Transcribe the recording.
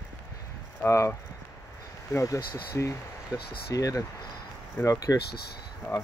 You know, just to see it, and you know, curious to